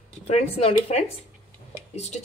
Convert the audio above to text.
Friends ನೋಡಿ friends, ಇಷ್ಟು.